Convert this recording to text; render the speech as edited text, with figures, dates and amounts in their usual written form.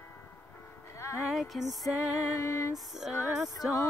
I can sense a storm.